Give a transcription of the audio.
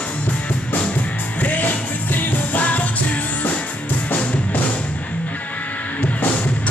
Everything about you.